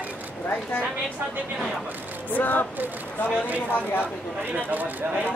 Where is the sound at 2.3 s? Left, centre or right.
Left.